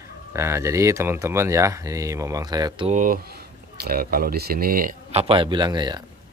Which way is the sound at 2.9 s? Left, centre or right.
Right.